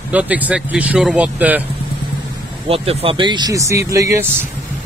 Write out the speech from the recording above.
Not exactly sure what the Fabaceae seedling is.